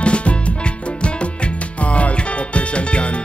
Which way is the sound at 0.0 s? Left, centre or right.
Left.